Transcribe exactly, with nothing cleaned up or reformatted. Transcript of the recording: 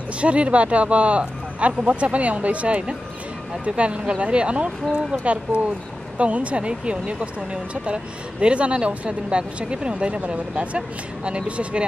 शरीरबाट अब अर्को बच्चा पनि आउँदैछ होइन, त्यो कारणले गर्दाखेरि अनौठो प्रकारको त हुन्छ नै, के हुने कस्तो हुने हुन्छ, तर धेरैजनाले हौसला दिनुभएको छ, केही पनि हुँदैन भनेर भन्नुभएको छ। अनि विशेष गरी।